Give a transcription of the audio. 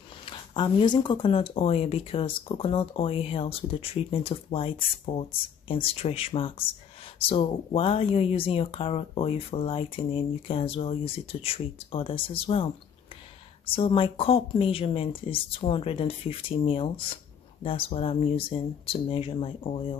I'm using coconut oil because coconut oil helps with the treatment of white spots and stretch marks. So while you're using your carrot oil for lightening, you can as well use it to treat others as well. So my cup measurement is 250 mils. That's what I'm using to measure my oil.